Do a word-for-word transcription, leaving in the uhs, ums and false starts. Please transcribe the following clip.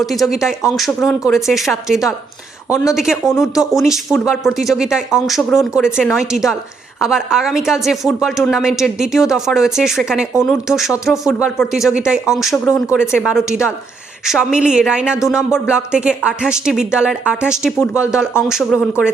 প্রতিযোগিতায় অংশগ্রহণ করেছে সাতটি দল। অন্যদিকে অনূর্ধ্ব উনিশ ফুটবল প্রতিযোগিতায় অংশগ্রহণ করেছে নয়টি দল। আবার আগামীকাল যে ফুটবল টুর্নামেন্টের দ্বিতীয় দফা রয়েছে, সেখানে অনূর্ধ্ব সতেরো ফুটবল প্রতিযোগিতায় অংশগ্রহণ করেছে বারোটি দল। সব মিলিয়ে রায়না দু নম্বর ব্লক থেকে আঠাশটি বিদ্যালয়ের আঠাশটি ফুটবল দল অংশগ্রহণ করেছে।